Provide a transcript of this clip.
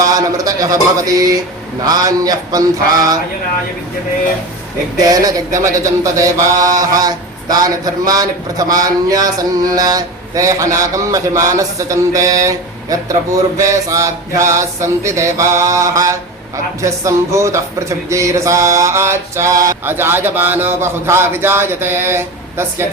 नमृत इह भवति नान्यः पन्था अयनाय विद्यते। यज्ञेन यज्ञमयजन्त देवाः तानि धर्माणि प्रथमान्यासन् ते हनाकं महिमानः सचन्ते यत्र पूर्वे साध्याः सन्ति देवाः। अभ्यः सम्भूतः पृथिव्यैरसाच्च अजायमानो बहुधा विजायते तस्य।